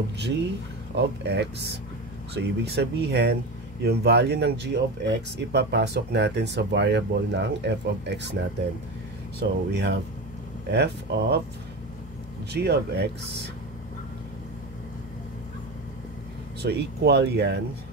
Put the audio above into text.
G of x. So, ibig sabihin, yung value ng g of x, ipapasok natin sa variable ng f of x natin. So, we have f of g of x. So, equal yan.